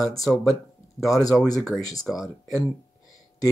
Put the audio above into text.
But God is always a gracious God. And